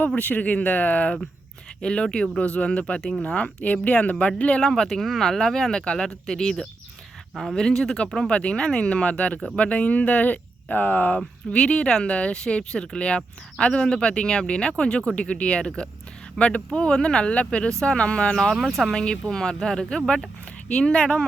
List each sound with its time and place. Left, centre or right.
0.2 s speech: left
1.8 s speech: centre
2.4 s speech: left
4.6 s speech: centre
5.7 s speech: centre
8.3 s speech: left
11.5 s speech: centre
17.9 s speech: left
18.6 s speech: centre
19.0 s speech: centre